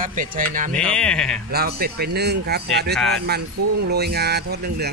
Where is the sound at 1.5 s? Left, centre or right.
Right.